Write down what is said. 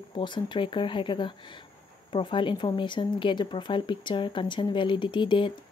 Poshan Tracker ꯍꯥꯏꯔꯒ profile information, get the profile picture, consent validity date.